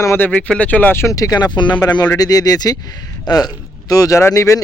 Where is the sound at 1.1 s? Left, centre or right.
Left.